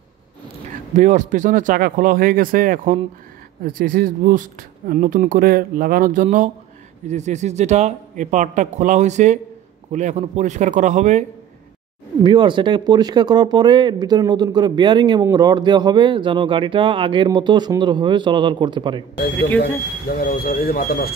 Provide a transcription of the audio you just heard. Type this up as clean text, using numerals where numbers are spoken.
Viewers, পেছনের চাকা খোলা হয়ে গেছে। এখন চেসিস বুস্ট নতুন করে লাগানোর জন্য এই যে চেসিস যেটা, এই পার্টটা খোলা হয়েছে, খুলে এখন পরিষ্কার করা হবে। ভিউয়ার্স, এটাকে পরিষ্কার করার পরে এর ভিতরে নতুন করে বিয়ারিং এবং রড দেওয়া হবে, যেন গাড়িটা আগের মতো সুন্দরভাবে চলাচল করতে পারে। কি হয়েছে? এই যে মাথা নষ্ট।